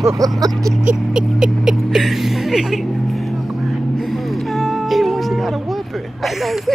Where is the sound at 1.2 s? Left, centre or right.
Centre.